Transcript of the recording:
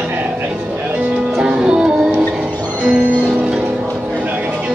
Down.